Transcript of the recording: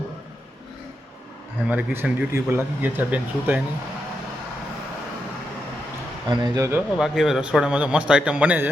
અને મારે કિશન ડ્યુટી ઉપર લાગી ગયા છે, બેન સુતા એની. અને જો જો બાકી હવે રસોડામાં તો મસ્ત આઈટમ બને છે.